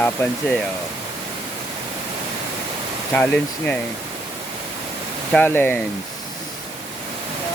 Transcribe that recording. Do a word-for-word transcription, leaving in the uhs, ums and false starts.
Hirapan siya eh, oh. Challenge nga eh. Challenge.